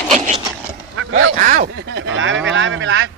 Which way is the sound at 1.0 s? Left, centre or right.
Right.